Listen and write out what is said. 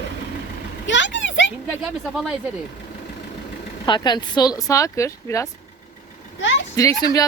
Ya arkadaşlar. Hindi gelmese vallahi ezerim. Hakan sol, sağa kır biraz. Direksiyon biraz.